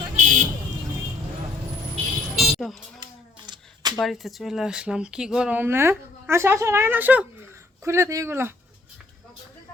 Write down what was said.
তো বাড়িতে চলে আসলাম। কি গরম না! আসো আসো রায়ন, আসো, খুলে দিই এগুলো।